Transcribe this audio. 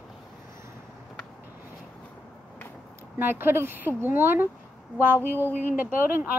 And I could have sworn while we were leaving the building, I